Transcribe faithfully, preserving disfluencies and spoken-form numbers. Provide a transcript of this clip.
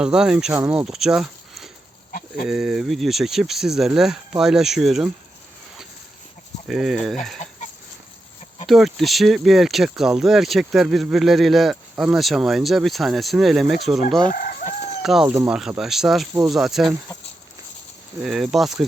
Da imkanım oldukça e, video çekip sizlerle paylaşıyorum. E, dört dişi bir erkek kaldı. Erkekler birbirleriyle anlaşamayınca bir tanesini elemek zorunda kaldım arkadaşlar. Bu zaten e, baskın.